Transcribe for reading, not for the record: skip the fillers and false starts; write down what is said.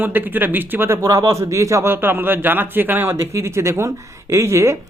মধ্যে কিছুটা বৃষ্টিপাতের পূর্বাভাসও দিয়েছে। আপাতত আপনাদের জানাচ্ছি, এখানে আমার দেখিয়ে দিচ্ছি। দেখুন, এই যে।